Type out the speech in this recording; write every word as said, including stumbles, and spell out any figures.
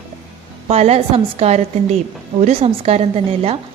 പല സംസ്കാരത്തിന്റെയും, ഒരു സംസ്കാരം തന്നെയല്ല.